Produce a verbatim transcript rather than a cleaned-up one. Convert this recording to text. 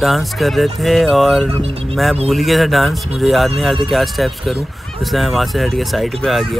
Dance कर रहे थे और मैं भूल गया था डांस, मुझे याद नहीं आ रहा था क्या स्टेप्स करूं, इसलिए मैं वहाँ से हट के साइड पे आ गया।